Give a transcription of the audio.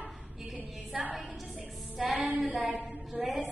You can use that, or you can just extend the leg, place.